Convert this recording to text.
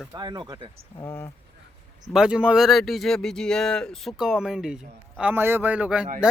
કાંઈ ન ઘટે. બાજુમાં વેરાયટી છે બીજી, એ સુકાવા માંડી છે. આમાં એ ભાઈ લોકો.